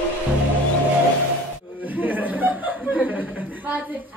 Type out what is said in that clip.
Warte.